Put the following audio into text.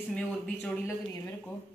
इसमें और भी चौड़ी लग रही है मेरे को।